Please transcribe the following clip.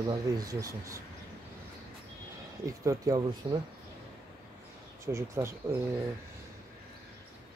İzliyorsunuz. İlk dört yavrusunu çocuklar.